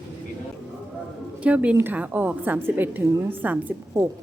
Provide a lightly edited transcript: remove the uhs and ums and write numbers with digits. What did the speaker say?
เที่ยวบินขาออก 31 ถึง 36